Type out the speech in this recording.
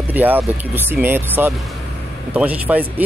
Ladreado aqui do cimento, sabe? Então a gente faz